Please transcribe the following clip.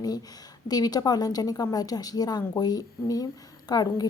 आणि देवीच्या पावलांची आणि कमळाची अशी रांगोळी मी काढून घेतली.